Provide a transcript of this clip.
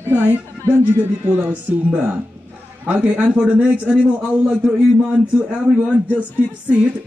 Kai, dan juga di Pulau Sumba. Okay, and for the next animal, I would like to remind to everyone, just keep seat.